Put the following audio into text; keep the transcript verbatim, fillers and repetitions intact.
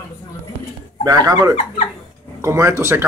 Ven acá, pero ¿cómo es esto? ¿Se